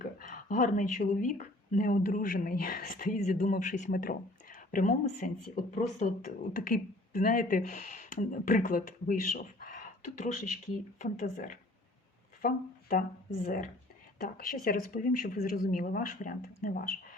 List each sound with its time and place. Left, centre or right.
0.0 s speech: left